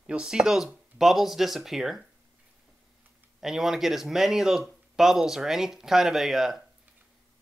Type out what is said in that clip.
You'll see those bubbles disappear. And you want to get as many of those bubbles or any kind of a